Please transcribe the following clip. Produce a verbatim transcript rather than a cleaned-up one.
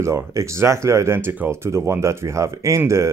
exactly identical to the one that we have in the